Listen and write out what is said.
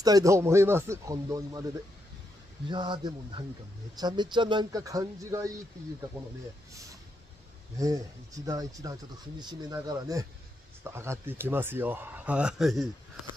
したいと思います。金堂にまでで。いやー、でもなんかめちゃめちゃなんか感じがいいっていうか、このね、一段一段ちょっと踏みしめながらね、ちょっと上がっていきますよ。はい。